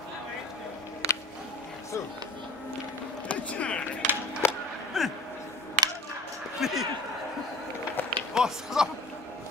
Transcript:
Bon, ça.